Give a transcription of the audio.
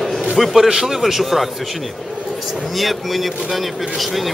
Ви перейшли в іншу фракцію чи ні? Нет, мы никуда не перешли.